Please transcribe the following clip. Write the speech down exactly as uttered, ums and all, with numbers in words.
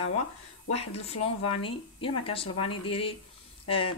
واحد ال flan vanille، الا ما كانش ال vanille ديري. آه.